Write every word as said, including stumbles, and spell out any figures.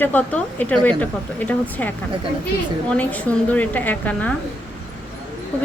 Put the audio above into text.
এটা কত? এটার ওয়েটটা কত? এটা হচ্ছে এক আনা। এক আনা, fixed। অনেক সুন্দর, এটা এক আনা। খুবই।